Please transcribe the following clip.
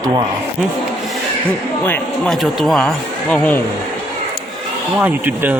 ตัวเหรอหึ หึแม่โชว์ตัวเหรอโอ้โห ว่าอยู่จุดเดิม